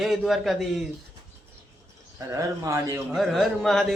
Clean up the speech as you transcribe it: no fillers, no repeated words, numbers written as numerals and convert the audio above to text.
Jay Dwarkadhish. Har Har Mahadev. Har Har Mahadev.